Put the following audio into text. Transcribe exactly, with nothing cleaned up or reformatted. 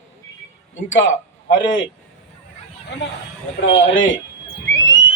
ఇంకా హరి, ఎక్కడ హరి?